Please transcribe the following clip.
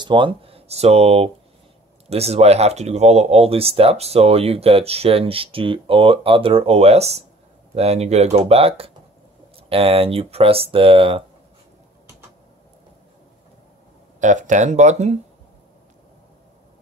One. So this is why I have to follow all these steps. So you gotta change to other OS, then you gotta go back and you press the F10 button.